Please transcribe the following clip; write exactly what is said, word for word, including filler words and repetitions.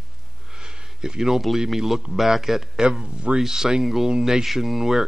If you don't believe me, look back at every single nation where